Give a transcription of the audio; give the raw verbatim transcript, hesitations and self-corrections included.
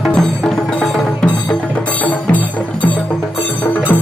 (no speech)